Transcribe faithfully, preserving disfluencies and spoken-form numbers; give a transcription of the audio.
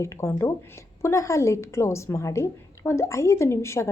ಇಟ್ಕೊಂಡು ಪುನಃ lid close ಮಾಡಿ ಒಂದು ಐದು ನಿಮಿಷಗಳ.